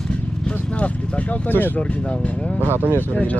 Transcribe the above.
16, tak, auto nie jest oryginalne, nie? Aha, to nie jest oryginalne.